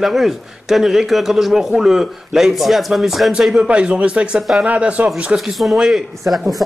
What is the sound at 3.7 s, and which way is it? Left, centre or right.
Speech, centre.